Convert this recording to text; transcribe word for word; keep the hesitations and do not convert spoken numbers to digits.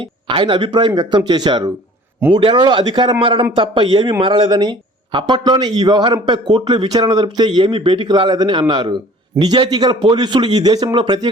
ఆయన అభిప్రాయం వ్యక్తం చేశారు. మూడేళ్లలో అధికారం మారడం తప్ప ఏమీ మారలేదని, అప్పట్లోనే ఈ వ్యవహారంపై కోర్టులో విచారణ జరిపితే ఏమీ బయటికి రాలేదని అన్నారు. నిజాయితీ గల పోలీసులు ఈ దేశంలో ప్రతి.